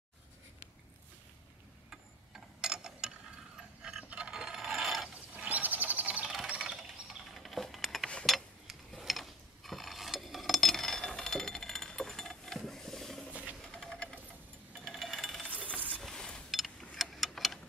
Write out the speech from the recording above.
(no speech)